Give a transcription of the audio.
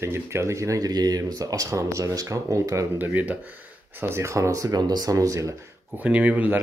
Kirib keldik, yana kirgan yerimizda oshxonamiz joylashgan. O'ng tarafida bu yerda asosiy xonasi, bu yoqda санузел i. Кухня mebellari.